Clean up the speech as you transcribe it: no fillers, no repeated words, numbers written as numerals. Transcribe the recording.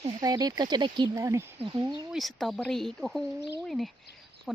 Radish ก็จะได้กินแล้วนี่โอ้โหสตรอเบอรี่อีกโอ้โหนี่ผล